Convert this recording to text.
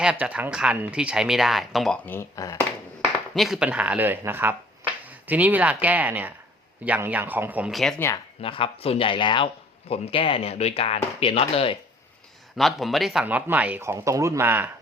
ทบจะทั้งคันที่ใช้ไม่ได้ต้องบอกงี้ นี่คือปัญหาเลยนะครับ ทีนี้เวลาแก้เนี่ยอย่างของผมเคสเนี่ยนะครับ ส่วนใหญ่แล้วผมแก้เนี่ยโดยการเปลี่ยนน็อตเลย น็อตผมไม่ได้สั่งน็อตใหม่ของตรงรุ่นมา